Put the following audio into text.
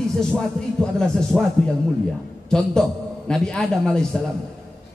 Sesuatu itu adalah sesuatu yang mulia. Contoh, Nabi Adam alaihissalam.